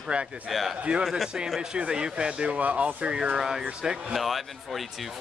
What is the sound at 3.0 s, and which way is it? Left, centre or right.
Speech, right.